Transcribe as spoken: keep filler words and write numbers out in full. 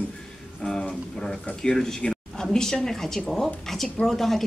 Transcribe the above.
어, 뭐랄까 기회를 주시긴 어, 미션을 가지고 아직 broad하게.